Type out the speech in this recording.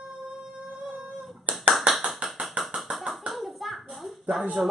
That's the end of that one. That is a